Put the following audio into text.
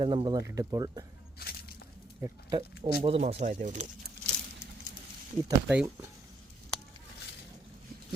നമ്മൾ നട്ടിട്ടിപ്പോൾ 8-9 മാസമായതേ ഉള്ളൂ. ഈ തട്ടയും.